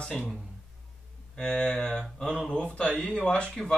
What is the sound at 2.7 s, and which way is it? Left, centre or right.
Speech, left.